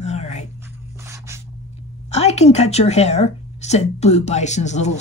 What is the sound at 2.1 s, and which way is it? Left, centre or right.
A woman's voice, left.